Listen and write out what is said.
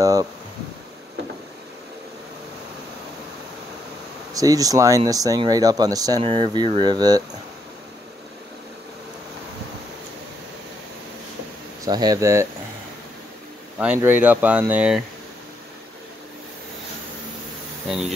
Up. So you just line this thing right up on the center of your rivet. So I have that lined right up on there, and you